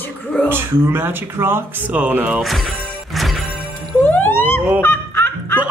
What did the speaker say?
Two magic rocks? Oh no. Oh.